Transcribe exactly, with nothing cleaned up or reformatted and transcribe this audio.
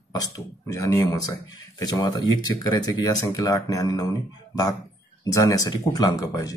असतो, म्हणजे हा नियमच आहे. त्याच्यामुळे आता एक चेक करायचं की या संख्येला आठने आणि नऊने भाग जाण्यासाठी कुठला अंक पाहिजे.